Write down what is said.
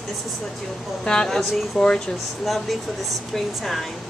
This is what you call That is gorgeous. Lovely for the springtime.